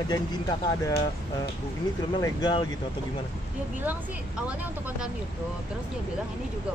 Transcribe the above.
Janjiin kakak ada, Bu, ini filmnya legal gitu atau gimana? Dia bilang sih awalnya untuk konten YouTube, terus dia bilang ini juga.